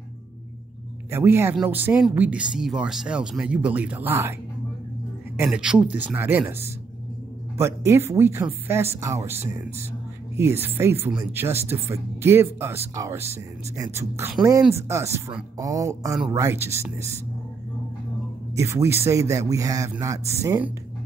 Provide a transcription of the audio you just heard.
That we have no sin, we deceive ourselves, man. You believed a lie. And the truth is not in us. But if we confess our sins, he is faithful and just to forgive us our sins and to cleanse us from all unrighteousness. If we say that we have not sinned,